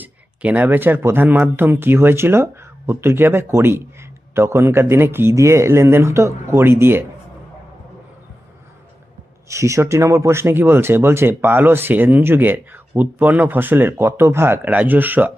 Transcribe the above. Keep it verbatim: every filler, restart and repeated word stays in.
কেনাবেচার প্রধান মাধ্যম কি হয়েছিল? উত্তর কী হবে? কড়ি। তখনকার দিনে কি দিয়ে লেনদেন হতো? কড়ি দিয়ে। ছেষট্টি নম্বর প্রশ্নে কি বলছে? বলছে, পাল ও সেন যুগের উৎপন্ন ফসলের কত ভাগ রাজস্ব?